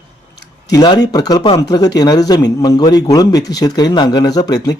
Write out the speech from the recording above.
तिलारी प्रकल्पाअंतर्गत येणारी जमीन मंगळवारी गोळंब येथील शेतकऱ्यांनी नांगरण्याचा प्रयत्न.